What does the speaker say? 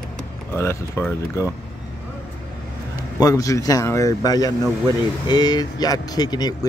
Oh, that's as far as it go. Welcome to the channel, everybody. Y'all know what it is. Y'all kicking it with.